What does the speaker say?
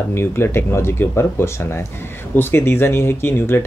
Nuclear technology के ऊपर question आए। उसके रीज़न ये है कि न्यूक्लियर